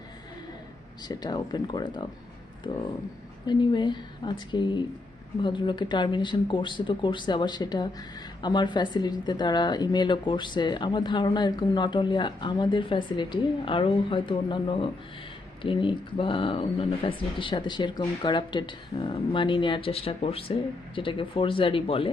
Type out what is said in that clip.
সেটা ওপেন করে দাও। তো এনিওয়ে, আজকেই ভদ্রলোকের টার্মিনেশন করছে তো করছে, আবার সেটা আমার ফ্যাসিলিটিতে তারা ইমেলও করছে। আমার ধারণা এরকম not only আমাদের ফ্যাসিলিটি, আরও হয়তো অন্যান্য ক্লিনিক বা অন্যান্য ফ্যাসিলিটির সাথে সেরকম কারাপ্টেড মানি নেওয়ার চেষ্টা করছে, যেটাকে ফোরজারি বলে।